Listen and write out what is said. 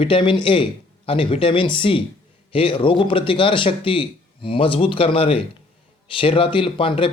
Vitamin A आणि vitamin C हे रोगप्रतिकारशक्ती मजबूत करणारे, शरीरातील पांढऱ्या.